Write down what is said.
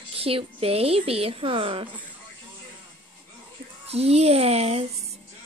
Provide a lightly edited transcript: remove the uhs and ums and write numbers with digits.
Cute baby, huh? Yes.